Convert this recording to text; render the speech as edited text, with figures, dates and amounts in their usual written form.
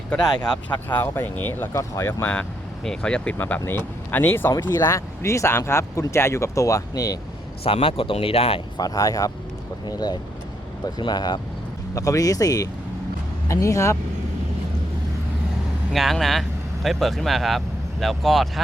ก็ได้ครับ ชักเท้าเข้าไปอย่างนี้ แล้วก็ถอยออกมา นี่เขาจะปิดมาแบบนี้ อันนี้ 2 วิธีละวิธีที่ 3 ครับ กุญแจอยู่กับตัว นี่ สามารถกดตรงนี้ได้ ฝาท้ายครับ กดตรงนี้เลย เปิดขึ้นมาครับ แล้วก็วิธีที่ 4 อันนี้ครับ ง้างนะเฮ้ยเปิดขึ้นมาครับ แล้วก็ถ้า